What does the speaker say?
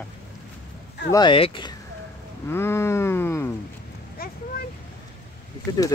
Like, This one? You could do